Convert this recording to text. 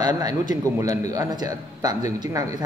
Ấn lại nút trên cùng một lần nữa, nó sẽ tạm dừng chức năng thể thao.